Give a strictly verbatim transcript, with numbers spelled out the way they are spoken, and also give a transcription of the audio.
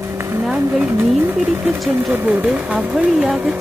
நாங்கள் மீன்பிடிக்கச் சென்றபோது அவ்வழியாகச்.